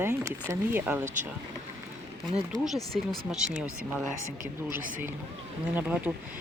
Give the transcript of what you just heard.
Маленькі, це не є алича. Вони дуже сильно смачні, оці малесенькі, дуже сильно. Вони набагато.